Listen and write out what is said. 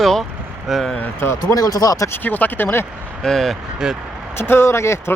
예, 자, 두 번에 걸쳐서 압착시키고 쌌기 때문에 튼튼하게 들어.